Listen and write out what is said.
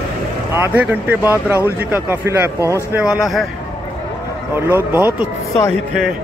आधे घंटे बाद राहुल जी का काफिला पहुंचने वाला है और लोग बहुत उत्साहित हैं।